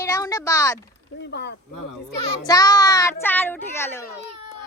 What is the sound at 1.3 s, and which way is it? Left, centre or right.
Speech, left.